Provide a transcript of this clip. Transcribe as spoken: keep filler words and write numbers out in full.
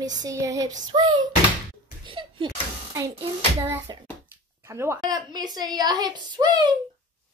Me see your hips swing. I'm in the bathroom. Come to watch. Let me see your hips swing.